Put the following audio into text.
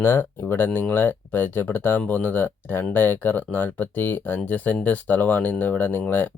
ഇന്ന് ഇവിടെ നിങ്ങളെ പരിചയപ്പെടുത്താൻ പോകുന്നത് 2 ഏക്കർ 45 സെൻറ്റ് സ്ഥലമാണ് ഇന്ന് ഇവിടെ നിങ്ങളെ.